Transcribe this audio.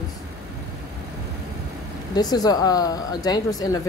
This is a dangerous individual.